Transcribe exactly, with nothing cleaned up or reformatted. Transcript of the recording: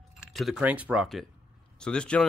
to the crank sprocket. So this gentleman